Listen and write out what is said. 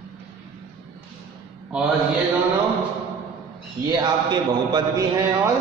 और ये दोनों, ये आपके बहुपद भी हैं और।